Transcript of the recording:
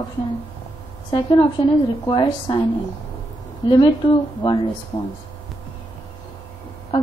Option. Second option is require sign in, limit to one response.